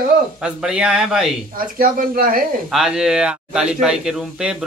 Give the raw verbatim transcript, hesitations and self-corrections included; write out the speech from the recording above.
बस बढ़िया है भाई। आज क्या बन रहा है? आज तालिब भाई के रूम पे।